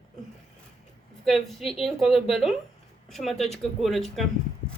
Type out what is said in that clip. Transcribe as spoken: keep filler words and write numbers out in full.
В K F C інколи беру шматочки курочки.